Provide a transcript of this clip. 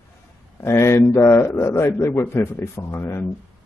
And they work perfectly fine. And